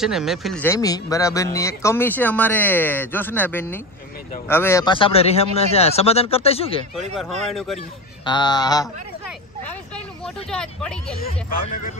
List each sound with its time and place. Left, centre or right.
0.0 s a man's voice: centre; by 6.8 s left
7.5 s speech: centre
8.3 s a man's voice: centre
9.7 s speech: centre
11.1 s speech: left